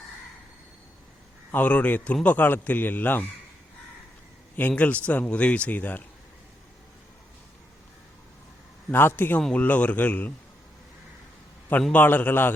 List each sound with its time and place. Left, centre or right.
1.5 s a man's voice: centre
4.7 s speech: centre
8.9 s a man's voice: left
11.9 s a man's voice: left